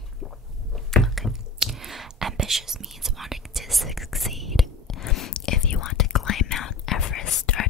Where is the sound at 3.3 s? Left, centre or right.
Centre.